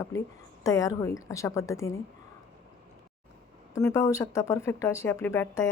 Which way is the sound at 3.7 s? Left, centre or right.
Centre.